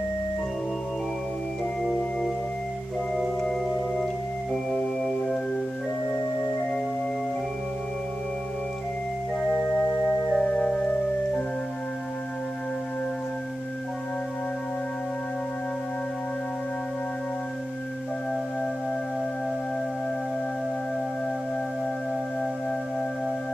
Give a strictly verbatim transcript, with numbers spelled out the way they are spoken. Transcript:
(no speech)